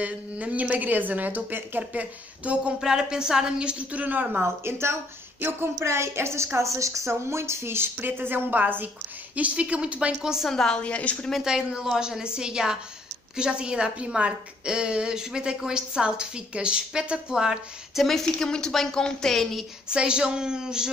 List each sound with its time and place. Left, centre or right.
0.0 s a woman's voice: right
1.8 s speech: right
2.8 s a woman's voice: centre
4.0 s a woman's voice: right
4.4 s a woman's voice: right
5.4 s a sound: right
5.8 s a woman's voice: right
9.3 s speech: right
10.2 s a woman's voice: centre
10.5 s a woman's voice: centre
10.8 s a woman's voice: left
11.4 s a woman's voice: centre
18.0 s a woman's voice: centre
19.9 s a woman's voice: centre